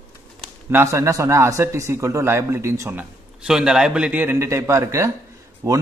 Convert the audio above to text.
நான் என்ன சொன்னேன்? Asset is equal to லயபிலிட்டின்னு சொன்னேன். ஸோ இந்த லயபிலிட்டியே ரெண்டு டைப்பாக இருக்கு.